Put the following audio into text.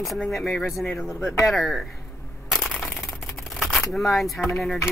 Something that may resonate a little bit better. Keep in mind, time and energy.